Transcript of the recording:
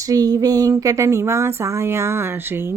Shri Venkata నివాసాయ Shri.